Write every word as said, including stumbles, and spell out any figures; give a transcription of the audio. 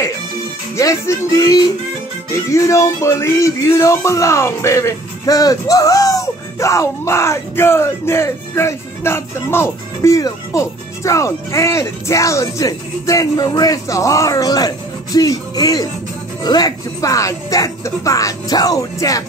Yes, indeed. If you don't believe, you don't belong, baby. 'Cause, woohoo! Oh, my goodness gracious, nothing more beautiful, strong, and intelligent than Marissa Harley. She is electrifying, testifying, toe tapping.